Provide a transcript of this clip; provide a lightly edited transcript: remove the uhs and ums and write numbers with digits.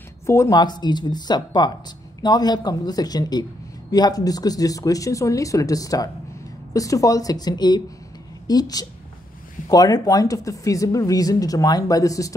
4 marks each with subparts. Now we have come to the section A. We have to discuss these questions only, so let us start. First of all, section A, each corner point of the feasible region determined by the system.